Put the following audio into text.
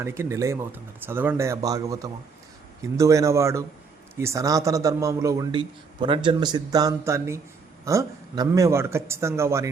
నిలయం అవుతుంది. చదవండి ఆ భాగవతము. హిందువైన వాడు ఈ సనాతన ధర్మంలో ఉండి పునర్జన్మ సిద్ధాంతాన్ని నమ్మేవాడు ఖచ్చితంగా వారి.